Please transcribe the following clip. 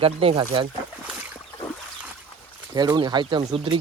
કાઢી નાખ્યા છે આજ. ખેડૂની હાઈતમ સુધરી.